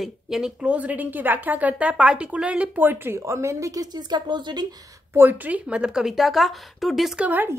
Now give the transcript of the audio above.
यानी close reading की व्याख्या करता है, पार्टिकुलरली पोइट्री, और मेनली किस चीज का close reading? Poetry मतलब कविता का। To discover.